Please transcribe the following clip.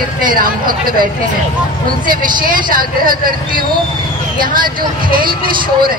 इतने राम भक्त बैठे हैं, उनसे विशेष आग्रह करती हूँ, यहाँ जो खेल के शोर है।